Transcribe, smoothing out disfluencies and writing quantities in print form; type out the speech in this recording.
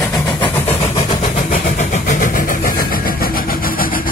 (no speech)